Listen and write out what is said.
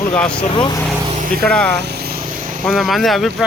కాస్తుర్రు. ఇక్కడ కొంతమంది అభిప్రాయం.